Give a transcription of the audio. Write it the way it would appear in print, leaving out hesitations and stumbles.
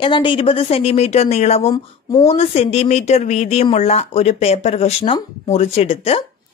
ഏതാണ്ട് 20 സെന്റിമീറ്റർ നീളവും 3 സെന്റിമീറ്റർ വീതിയുമുള്ള ഒരു പേപ്പർ കഷ്ണം മുറിച്ചെടുത്ത്.